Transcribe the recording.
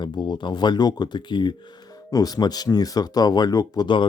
Не було. Там вальок, отакі, ну, смачні сорта, вальок, подарок.